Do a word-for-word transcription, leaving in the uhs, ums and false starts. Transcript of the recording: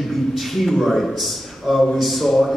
B T rights. Uh, we saw